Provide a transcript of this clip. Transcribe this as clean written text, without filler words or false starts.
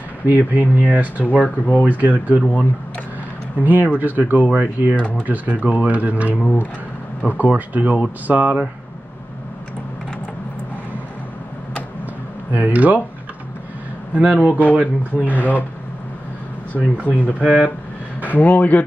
Be a pain in the ass to work, we've always get a good one. And here we're just going to go right here and we're just going to go ahead and remove, of course, the old solder. There you go. And then we'll go ahead and clean it up so we can clean the pad. We're only going to